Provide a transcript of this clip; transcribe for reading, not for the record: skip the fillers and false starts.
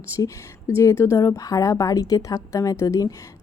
যেহেতু ধরো ভাড়া বাড়িতে থাকতাম এতদিন।